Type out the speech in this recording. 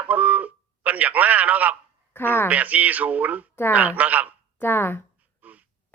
เพิ่นอยากมาเนาะครับ ค่ะ 840 จ้า นะครับ จ้า